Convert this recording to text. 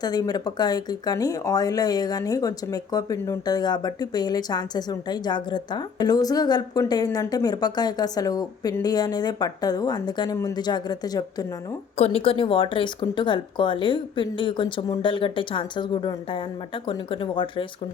మిరపకాయకి, కానీ ఆయిల్ వేయగానే కొంచెం ఎక్కువ పిండి ఉంటుంది కాబట్టి పేలే ఛాన్సెస్ ఉంటాయి, జాగ్రత్త. లూజ్గా కలుపుకుంటే ఏంటంటే మిరపకాయకి అసలు పిండి అనేది పట్టదు, అందుకని ముందు జాగ్రత్త చెప్తున్నాను. కొన్ని కొన్ని వాటర్ వేసుకుంటూ కలుపుకోవాలి. పిండి కొంచెం ఉండలు కట్టే ఛాన్సెస్ కూడా ఉంటాయి అన్నమాట. కొన్ని కొన్ని వాటర్ వేసుకుంటూ.